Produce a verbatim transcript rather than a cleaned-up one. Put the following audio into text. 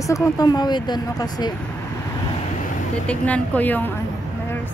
Gusto kong tumawid doon, no, kasi titignan ko yung ano, may.